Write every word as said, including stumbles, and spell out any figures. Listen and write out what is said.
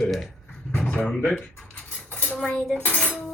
Şöyle. Sen onu dök. Kurumayı döküyorum.